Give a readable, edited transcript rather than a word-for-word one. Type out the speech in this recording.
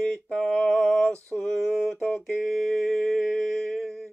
たすとき。